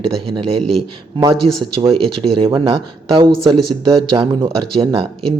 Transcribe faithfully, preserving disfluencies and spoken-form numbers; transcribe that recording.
ನೀಡಿದ ಹಿನ್ನೆಲೆಯಲ್ಲಿ ಮಾಜಿ ಸಚಿವ ಎಚ್ ಡಿ ರೇವಣ್ಣ ತಾವು ಸಲ್ಲಿಸಿದ್ದ ಜಾಮೀನು ಅರ್ಜಿಯನ್ನು ಇಂದು.